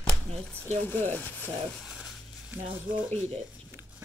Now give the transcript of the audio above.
It's still good, so might as well eat it.